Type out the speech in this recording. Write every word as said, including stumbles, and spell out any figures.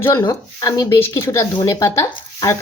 জন্য আমি বেশ কিছুটা ধনে পাতা আর।